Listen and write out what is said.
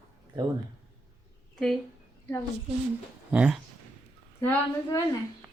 જવું ને? તે જવું. હે? જવાનું જ હોય ને.